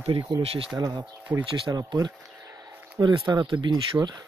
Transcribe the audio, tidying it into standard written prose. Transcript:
Periculoși ăștia la puricii ăștia la păr. În rest arată binișor.